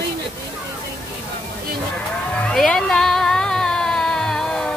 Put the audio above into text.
Ayan na!